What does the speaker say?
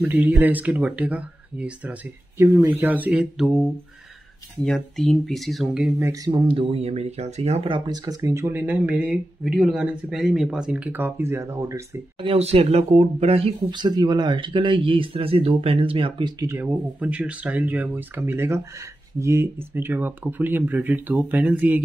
Material है इसके दुपट्टे का, ये इस तरह से। ये भी मेरे ख्याल से 1, 2 या 3 पीसेस होंगे, मैक्सिमम 2 ही है मेरे ख्याल से। यहाँ पर आपने इसका स्क्रीनशॉट लेना है। मेरे वीडियो लगाने से पहले मेरे पास इनके काफ़ी ज़्यादा ऑर्डर्स थे। आ गया उससे अगला कोट, बड़ा ही खूबसूरत ये वाला आर्टिकल है। ये इस तरह से 2 पैनल्स में आपको इसकी जो है वो open shirt style जो है वो इसका मिलेगा। ये इसमें जो है वो आपको फुली एम्ब्रॉयडर्ड 2 panels दिए।